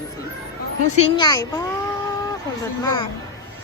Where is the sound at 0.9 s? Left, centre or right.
Centre.